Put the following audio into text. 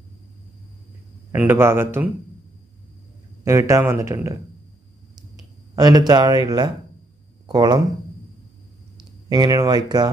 രണ്ട് ഭാഗത്തും നീട്ടാൻ വന്നിട്ടുണ്ട്. അതിൻ്റെ താഴെയുള്ള കോളം എങ്ങനെയാണ് വായിക്കുക?